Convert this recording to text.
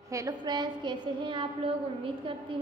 Hello friends, कैसे हैं आप लोग? उम्मीद करती